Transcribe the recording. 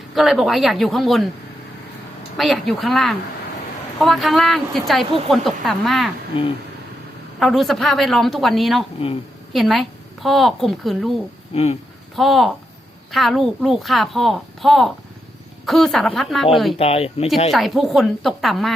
ก็เลยบอกว่าอยากอยู่ข้างบน ไม่อยากอยู่ข้างล่าง เพราะว่าข้างล่างจิตใจผู้คนตกต่ำมาก เราดูสภาพแวดล้อมทุกวันนี้เนาะ เห็นไหมพ่อข่มขืนลูก พ่อฆ่าลูกลูกฆ่าพ่อ พ่อ คือสารพัดมากเลย พ่อมึงตายไม่ใช่ จิตใจผู้คนตกต่ำมาก